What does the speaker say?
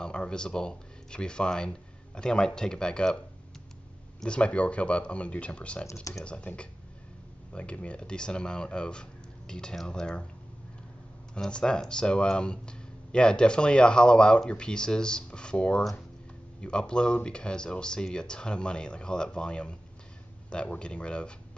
are visible. Should be fine. I think I might take it back up. This might be overkill, but I'm going to do 10% just because I think that'll give me a decent amount of detail there. And that's that. So yeah, definitely hollow out your pieces before you upload, because it'll save you a ton of money, like all that volume that we're getting rid of.